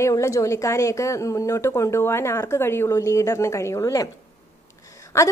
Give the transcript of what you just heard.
ഉള്ള ജോലിക്കാരെയൊക്കെ മുന്നോട്ട് കൊണ്ടുപോകാൻ ആർക്ക് കഴിയുള്ളൂ? ലീഡറിന് കഴിയുള്ളൂ അല്ലേ?